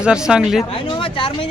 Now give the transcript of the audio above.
बाजार सांगलीत.